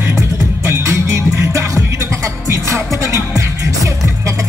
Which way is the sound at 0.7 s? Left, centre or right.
Right.